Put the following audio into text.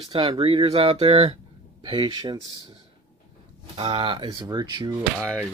Time breeders out there, patience is a virtue. I